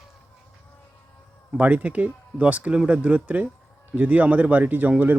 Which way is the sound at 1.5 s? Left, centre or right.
Centre.